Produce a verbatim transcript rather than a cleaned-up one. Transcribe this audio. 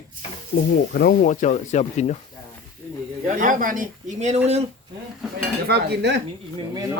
โมโหขนมหัวเจียวเสียวไปกินเนาะ เดี๋ยวเดี๋ยวมานี่อีกเมนูหนึง เดี๋ยวฟ้ากินเด้อ มีอีกหนึ่งเมนู